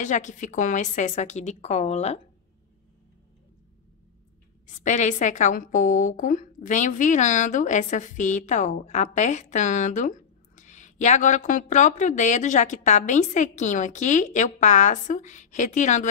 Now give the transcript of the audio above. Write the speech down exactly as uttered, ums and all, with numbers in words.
Já que ficou um excesso aqui de cola. Esperei secar um pouco, venho virando essa fita, ó, apertando. E agora, com o próprio dedo, já que tá bem sequinho aqui, eu passo retirando.